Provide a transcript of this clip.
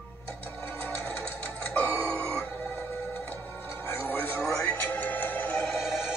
Oh, I was right.